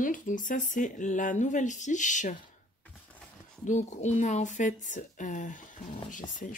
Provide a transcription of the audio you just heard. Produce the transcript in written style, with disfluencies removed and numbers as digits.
Donc ça, c'est la nouvelle fiche. Donc on a en fait, j'essaye.